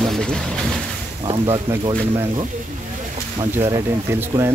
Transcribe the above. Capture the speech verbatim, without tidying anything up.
ఇది రామ్దాక్ మే golden mango మంచి variety అని తెలుసుకునే.